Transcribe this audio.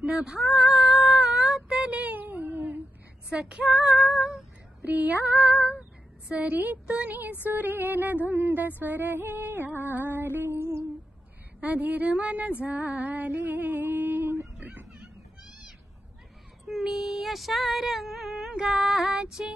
नभातले सख्या प्रिया सरीतुनी सुरेल धुंद स्वर हे आले, अधीर मन झाले. मी अशा रंगाची.